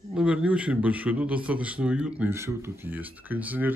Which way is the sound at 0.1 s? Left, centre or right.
Centre.